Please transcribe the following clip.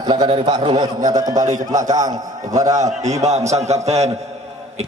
Belakang dari Fahrul, ternyata kembali ke belakang kepada Imam sang kapten.